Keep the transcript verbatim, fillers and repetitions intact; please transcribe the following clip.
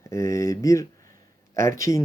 E, bir erkeğin.